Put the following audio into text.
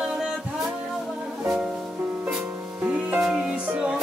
なたは。